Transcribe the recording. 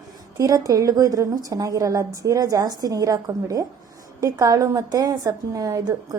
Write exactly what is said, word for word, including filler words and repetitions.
ತೀರಾ ತೆಳ್ಳಗೂ ಇದ್ರೂ ಚೆನ್ನಾಗಿರಲ್ಲ, ತೀರಾ ಜಾಸ್ತಿ ನೀರು ಹಾಕೊಂಬಿಡಿ. ಈ ಕಾಳು ಮತ್ತು ಸಪ್ನ ಇದು.